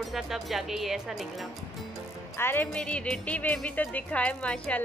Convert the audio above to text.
सा, तब जाके ये ऐसा निकला। अरे मेरी रिटी बेबी तो दिखाए माशाल्लाह।